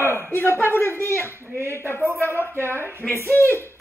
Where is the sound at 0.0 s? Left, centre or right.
Right.